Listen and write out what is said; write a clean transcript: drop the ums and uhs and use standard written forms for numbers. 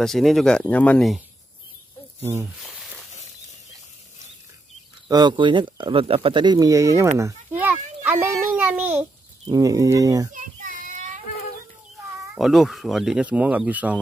Sini juga nyaman nih. Oh, kuihnya apa tadi, mie-nya mana? Iya, ambil mie-nya, mie. Mie-nya. Waduh, adiknya semua nggak bisa.